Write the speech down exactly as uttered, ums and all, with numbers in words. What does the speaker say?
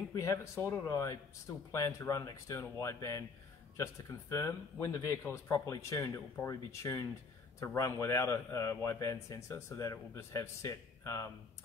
We have it sorted. I still plan to run an external wideband just to confirm. When the vehicle is properly tuned, it will probably be tuned to run without a, a wideband sensor, so that it will just have set um,